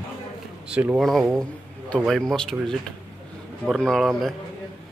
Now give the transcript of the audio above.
सिलवाना हो तो भाई मस्ट विजिट बरनाला में।